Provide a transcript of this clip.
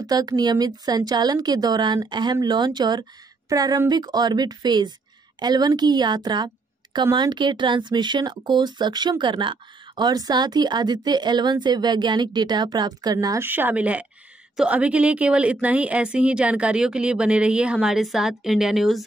तक नियमित संचालन के दौरान अहम लॉन्च और प्रारंभिक orbit phase L1 की यात्रा, कमांड के ट्रांसमिशन को सक्षम करना और साथ ही आदित्य L1 से वैज्ञानिक डेटा प्राप्त करना शामिल है। तो अभी के लिए केवल इतना ही। ऐसी ही जानकारियों के लिए बने रहिए हमारे साथ इंडिया न्यूज़।